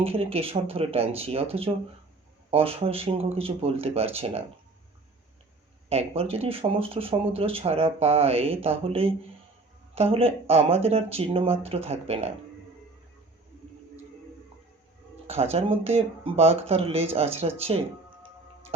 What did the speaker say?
সিংহের কেশর ধরে টানছি, অথচ অসহায় সিংহ কিছু বলতে পারছে না। একবার যদি সমস্ত সমুদ্র ছাড়া পায় তাহলে তাহলে আমাদের আর চিহ্নমাত্র থাকবে না। খাঁচার মধ্যে বাঘ তার লেজ আঁচড়াচ্ছে।